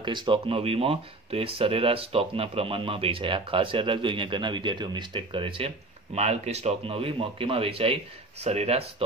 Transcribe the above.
કે સ્ટોકનો વીમો તો એ સરેરાશ સ્ટોકના પ્રમાણમાં વેચાય. આ ખાસ યાદ રાખજો, અહીંયા ઘણા વિદ્યાર્થીઓ મિસ્ટેક કરે છે. માલ કે સ્ટોકનો વીમો કેમાં વેચાય? સરેરાશ.